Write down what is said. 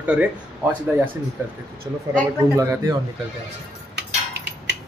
कर रहे और सीधा यहाँ से निकलते हैं। तो चलो फटाफट रूम लगाते हैं और निकलते हैं यहाँ से।